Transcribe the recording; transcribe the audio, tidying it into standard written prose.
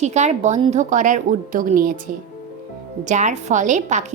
শিকার বন্ধ করার উদ্যোগ নিয়েছে, যার ফলে পাখি।